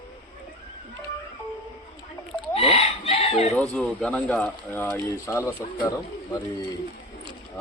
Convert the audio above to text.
So ఈరోజు ఘనంగా ఈ శాల్వ సత్కారం మరి.